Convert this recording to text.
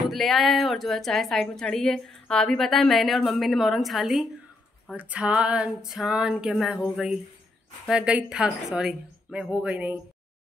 दूध ले आया है और जो है चाय साइड में चढ़ी है। अभी पता है मैंने और मम्मी ने मोरंग छाली और छान छान के मैं हो गई, मैं गई थक, सॉरी मैं हो गई नहीं।